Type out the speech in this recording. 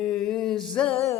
Bize.